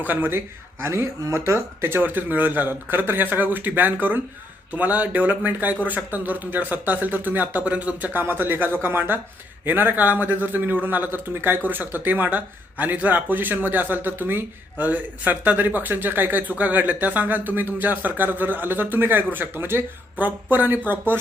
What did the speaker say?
निवडणुकांमध्ये आणि मतं त्याच्यावरतीच मिळवली जातात. खरं तर ह्या सगळ्या गोष्टी बॅन करून तुम्हाला डेव्हलपमेंट काय करू शकता, जर तुमच्याकडे सत्ता असेल तर तुम्ही आत्तापर्यंत तुमच्या कामाचा लेखाजोखा मांडा. येणाऱ्या काळामध्ये जर तुम्ही निवडून आला तर तुम्ही काय करू शकता ते मांडा. आणि जर अपोजिशनमध्ये असाल तर तुम्ही सत्ताधारी पक्षांच्या काय काय चुका घडल्या त्या सांगा आणि तुम्ही तुमच्या सरकार जर आलं तर तुम्ही काय करू शकता. म्हणजे प्रॉपर आणि प्रॉपर.